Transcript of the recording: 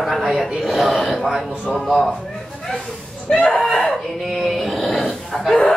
Ayat ini, wahai musuh Allah. Ayat ini akan.